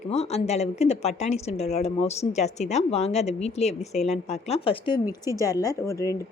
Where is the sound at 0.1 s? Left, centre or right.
Left.